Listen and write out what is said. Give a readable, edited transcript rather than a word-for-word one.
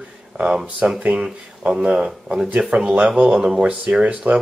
something on a different level, on a more serious level.